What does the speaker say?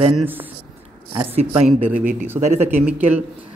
Benzazepine derivative. So that is a chemical